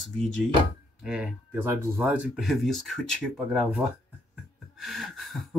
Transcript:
Vídeo aí, apesar dos vários imprevistos que eu tive para gravar.